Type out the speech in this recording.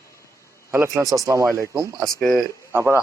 Hello friends, আসসালামু আলাইকুম। আজকে আবার।